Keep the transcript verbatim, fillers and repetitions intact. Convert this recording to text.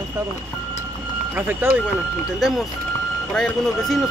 Estado afectado y bueno, entendemos por ahí algunos vecinos.